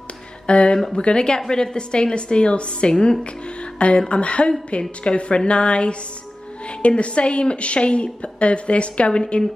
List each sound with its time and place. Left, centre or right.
0.5 s a woman's voice: left